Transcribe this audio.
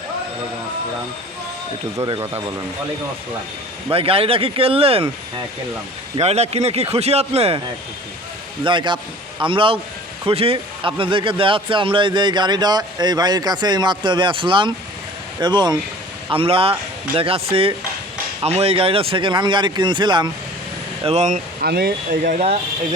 ওয়ালাইকুম আসসালাম। একটু জোরে কথা বলেন। ওয়ালাইকুম আসসালাম। ভাই, গাড়িটা কি কিনলেন? হ্যাঁ, কিনলাম। গাড়িটা কিনে কি খুশি আপনি? হ্যাঁ, খুশি। যাই, আমরাও খুশি। আপনাদেরকে দেখাচ্ছে, আমরা এই যে এই গাড়িটা এই ভাইয়ের কাছে এই মাত্র বেচলাম এবং আমরা দেখাচ্ছি, আমি এই গাড়িটা সেকেন্ড হ্যান্ড গাড়ি কিনছিলাম এবং আমি এই গাড়িটা এই যে।